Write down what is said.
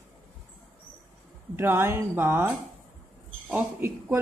Draw in bar of equal.